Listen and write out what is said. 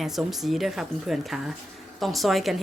สมศรีเด้อค่ะเพื่อนๆค่ะ ต้องซอยกัน